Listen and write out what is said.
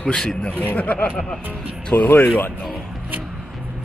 不行了哦，腿会软哦。